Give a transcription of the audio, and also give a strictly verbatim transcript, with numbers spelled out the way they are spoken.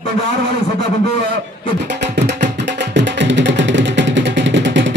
بنگال والے سدا دیندے آ کہ۔